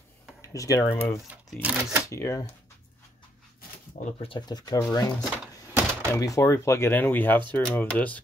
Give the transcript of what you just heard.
I'm just gonna remove these here, all the protective coverings. And before we plug it in, we have to remove this.